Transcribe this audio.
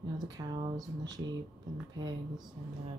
You know, the cows and the sheep and the pigs and the